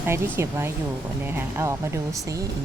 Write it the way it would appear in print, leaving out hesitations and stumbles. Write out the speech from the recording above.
ใครที่เก็บไว้อยู่นะคะเอาออกมาดูซิ